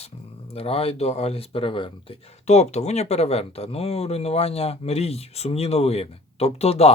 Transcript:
Райдо, Альгіс перевернутий. Тобто, Вуньо перевернута, ну, руйнування мрій, сумні новини. Тобто, да,